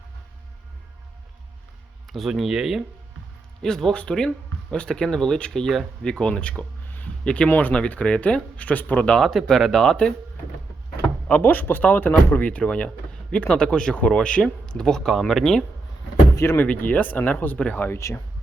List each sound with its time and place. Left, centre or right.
2.1 s speech: centre
3.6 s speech: centre
6.8 s a sound: left
7.3 s speech: centre
9.1 s speech: centre
11.3 s speech: left; by 15.6 s centre
16.3 s speech: left
16.6 s speech: left
17.8 s speech: left